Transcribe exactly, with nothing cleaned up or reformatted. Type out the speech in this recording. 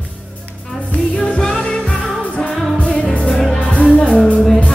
I see you driving round town with a girl I love, and